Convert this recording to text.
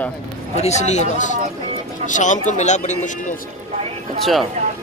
फिर इसलिए बस शाम को मिला बड़ी मुश्किलों से। अच्छा।